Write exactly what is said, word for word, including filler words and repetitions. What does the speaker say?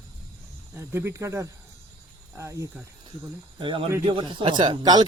Debit card আর আহ, ইয়ে card, কি বলে? আমার ভিডিও করতেছো? আচ্ছা, কাল।